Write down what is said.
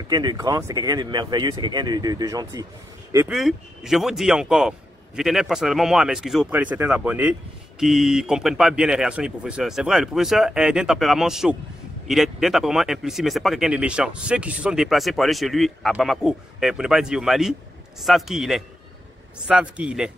Quelqu'un de grand, c'est quelqu'un de merveilleux, c'est quelqu'un de gentil. Et puis, je vous dis encore, je tenais personnellement moi à m'excuser auprès de certains abonnés qui ne comprennent pas bien les réactions du professeur. C'est vrai, le professeur est d'un tempérament chaud. Il est d'un tempérament impulsif, mais ce n'est pas quelqu'un de méchant. Ceux qui se sont déplacés pour aller chez lui à Bamako, pour ne pas dire au Mali, savent qui il est. Savent qui il est.